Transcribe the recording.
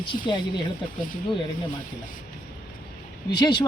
ಹೆಚ್ಚಿಕೆ ಆಗಿದೆ ಹೇಳ್ತಕ್ಕಂಥದ್ದು ಎರಡನೇ ಮಾತಿಲ್ಲ. ವಿಶೇಷವಾಗಿ.